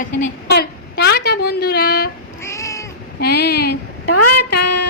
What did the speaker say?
এখানে। টাটা বন্ধুরা। হ্যাঁ, টাটা।